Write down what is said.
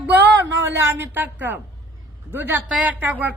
নাহলে আমি থাকতাম। দুইটা তো একটা ঘর।